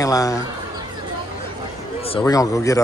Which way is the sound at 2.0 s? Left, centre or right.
Centre.